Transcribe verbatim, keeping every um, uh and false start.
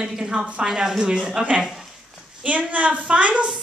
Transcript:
Maybe you can help find out who is it. Okay. In the final.